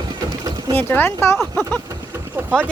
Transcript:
Niam tseem laib ntau. Kuv qhov.